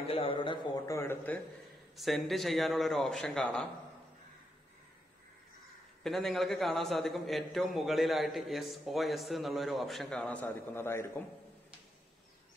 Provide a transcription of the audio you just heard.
അവരുടെ ഫോട്ടോ എടുത്ത് സെൻഡ് ചെയ്യാനുള്ള ഒരു ഓപ്ഷൻ കാണാം. പിന്നെ നിങ്ങൾക്ക് കാണാൻ സാധിക്കും ഏറ്റവും മുകളിലായിട്ട് SOS എന്നുള്ളൊരു ഓപ്ഷൻ കാണാൻ സാധിക്കുന്നതായിരിക്കും.